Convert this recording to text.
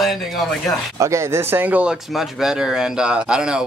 Landing, oh my god. Okay, this angle looks much better, and I don't know,